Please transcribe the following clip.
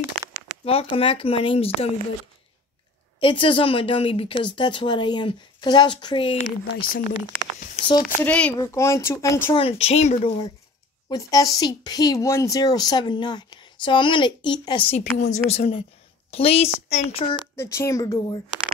Welcome back. My name is Dummy, but it says I'm a dummy because that's what I am. Because I was created by somebody. So today we're going to enter in a chamber door with SCP-1079. So I'm going to eat SCP-1079. Please enter the chamber door.